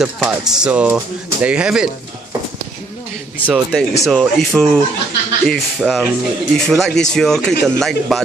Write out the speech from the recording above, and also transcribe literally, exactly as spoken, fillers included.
The parts. So there you have it. So thank so if you if um if you like this video, click the like button.